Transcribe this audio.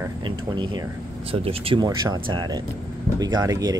and 20 here. So there's two more shots at it. We got to get it.